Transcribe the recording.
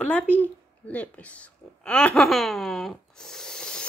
Flabby lips.